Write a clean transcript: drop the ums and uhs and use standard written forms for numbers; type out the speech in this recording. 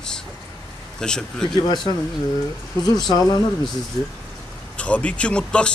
Peki Teşekkür ediyorum. başkanım, huzur sağlanır mı sizce? Tabii ki mutlak.